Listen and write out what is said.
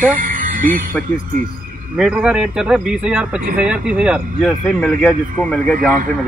20, 25, 30। Metre का rate चल रहा है 20,000, 25,000, 30,000। जैसे मिल गया, जिसको मिल गया, जहाँ से मिल।